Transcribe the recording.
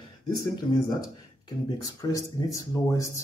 This simply means that it can be expressed in its lowest